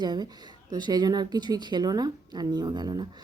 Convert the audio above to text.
যাবে, তো সেই জন্য আর কিছুই খেলো না আর নিয়েও গেল না।